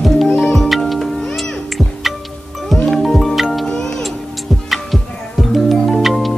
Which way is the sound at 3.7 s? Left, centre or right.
Centre.